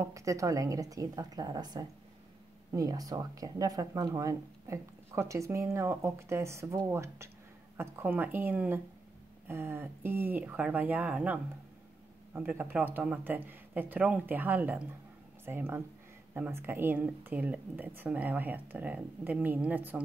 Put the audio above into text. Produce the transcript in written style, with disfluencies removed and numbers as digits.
Och det tar längre tid att lära sig nya saker. Därför att man har ett korttidsminne och det är svårt att komma in i själva hjärnan. Man brukar prata om att det är trångt i hallen, säger man, när man ska in till det som är, vad heter det, det minnet som